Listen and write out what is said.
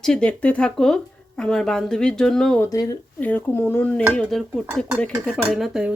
দেখতে থাকো, আমার বান্ধবীর জন্য ওদের এরকম উনুন নেই, ওদের করতে করে খেতে পারে না, তাই।